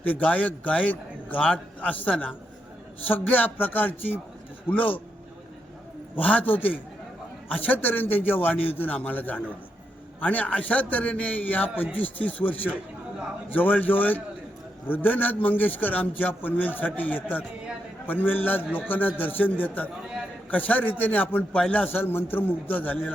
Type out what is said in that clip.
ते गायक गायक गात असताना सगळ्या प्रकारची फुलं वाहत होते, अशा तऱ्हेने त्यांच्या वाणीतून आम्हाला जाणवलं. आणि अशा तऱ्हेने या 25-30 वर्ष जवळजवळ हृदयनाथ मंगेशकर आमच्या पनवेलसाठी येतात, पनवेलला लोकांना दर्शन देतात. कशा रीतीने आपण पाहिलं असाल, मंत्रमुग्ध झालेला.